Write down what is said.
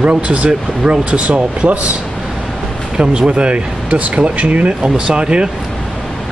RotoZip Rotosaw Plus comes with a dust collection unit on the side here.